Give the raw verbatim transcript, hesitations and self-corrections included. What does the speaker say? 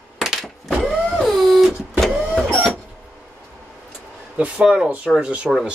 The funnel serves as sort of a